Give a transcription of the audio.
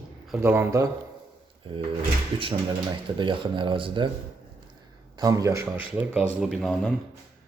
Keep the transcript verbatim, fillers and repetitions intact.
Xırdalanda üç nömrəli məktəbə yaxın ərazidə tam yaşayışlı qazlı binanın.